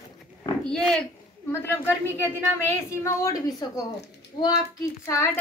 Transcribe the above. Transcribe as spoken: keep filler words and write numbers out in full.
ये मतलब गर्मी के दिनों में एसी में ओढ़ भी सको हो, वो आपकी इच्छा है।